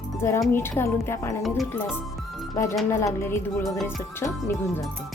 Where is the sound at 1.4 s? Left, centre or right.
Centre.